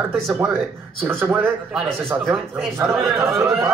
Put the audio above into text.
Y se mueve. Si no se mueve, la sensación. Claro, estará preocupado.